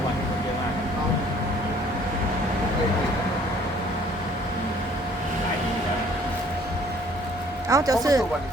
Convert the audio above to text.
วันนี้คนเยอะมาก เอา เคยกิน ขายดีแล้ว เอาเจ้าซื้อ